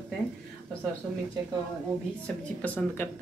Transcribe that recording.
हैं और सरसों मिर्चा का वो भी सब्जी पसंद करते।